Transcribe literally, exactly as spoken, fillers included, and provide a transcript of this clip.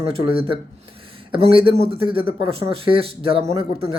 চলে যেতেন। এবং এদের মধ্যে থেকে যাদের পড়াশোনা শেষ, যারা মনে করতেন যে